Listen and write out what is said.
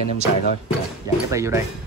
Anh em xài thôi. Dặn cái tay vô đây.